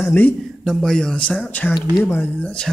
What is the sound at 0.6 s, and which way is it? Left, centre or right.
Speech, centre.